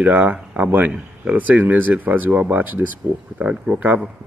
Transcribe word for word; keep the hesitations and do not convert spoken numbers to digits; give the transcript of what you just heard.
Tirar a banha. Cada seis meses ele fazia o abate desse porco, tá? Ele colocava.